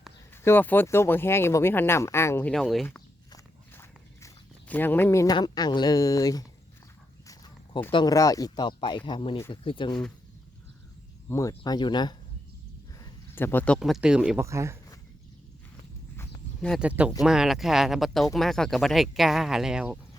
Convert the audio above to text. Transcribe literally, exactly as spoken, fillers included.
คือว่าฝนตกบางแห้งยังบ่มีหน้ำอ่างพี่น้องเอ้ย ยังไม่มีน้ำอ่างเลย คงต้องรออีกต่อไปค่ะมื้อนี้ก็คือจัง มืดมาอยู่นะ จะบ่ตกมาตืมอีกบ่คะ น่าจะตกมาละค่ะ ถ้าบ่ตกมาเขาก็บ่ได้กล้าแล้ว